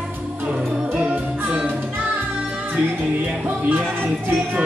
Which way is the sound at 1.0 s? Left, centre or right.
Right.